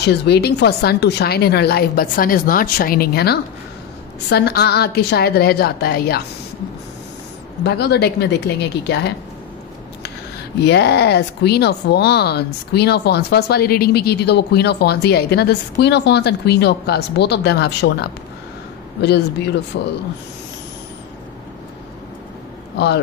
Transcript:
She is waiting for sun to shine in her life, but sun is not shining, है ना? सन आ आ के शायद रह जाता है। या back of the deck में देख लेंगे कि क्या है। Yes, Queen of Wands, Queen of Wands. First वाली रीडिंग भी की थी तो वो queen of wands ही आई थी ना। This Queen of Wands and Queen of Cups, both of them have shown up, which is beautiful. All